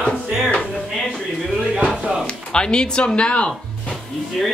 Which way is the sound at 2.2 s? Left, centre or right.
Left.